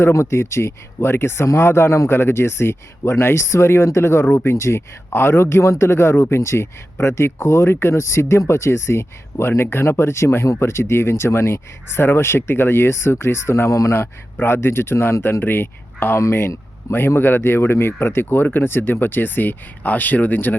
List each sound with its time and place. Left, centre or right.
0.1 s speech: left
2.0 s speech: left
13.9 s speech: left
17.2 s speech: left